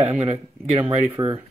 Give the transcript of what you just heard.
I'm going to get them ready for